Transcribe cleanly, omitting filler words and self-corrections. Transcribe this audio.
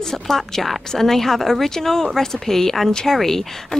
Flapjacks, and they have original recipe and cherry, and